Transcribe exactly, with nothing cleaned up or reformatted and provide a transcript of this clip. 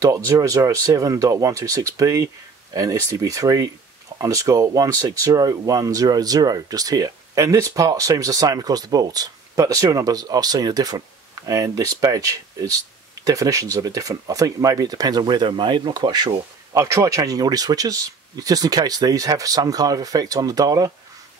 dot zero zero seven dot one two six B and S T B three underscore one six zero one zero zero just here. And this part seems the same across the boards, but the serial numbers I've seen are different, and this badge is definitions are a bit different. I think maybe it depends on where they're made, I'm not quite sure. I've tried changing all these switches, just in case these have some kind of effect on the data.